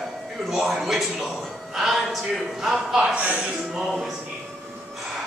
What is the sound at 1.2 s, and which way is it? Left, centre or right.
A man's voice, centre.